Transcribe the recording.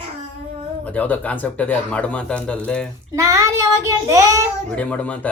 ಅದ್ಯಾವುದೋ concept ಅದೇ, ಅದು ಮಾಡಮ್ಮ ಅಂತ ಅಂದಲ್ಲೇ. ನಾನು ಯಾವಾಗ ಹೇಳ್ದೆ? ವಿಡಿಯೋ ಮಾಡಮ್ಮ ಅಂತ.